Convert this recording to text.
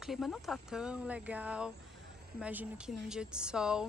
O clima não tá tão legal, imagino que num dia de sol.